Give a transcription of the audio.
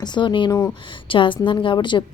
So నేను చేస్తున్నాను కాబట్టి.